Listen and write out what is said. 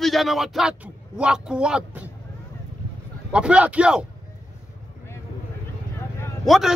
Vijana watatu wako wapi? Wapewe haki yao. Wote.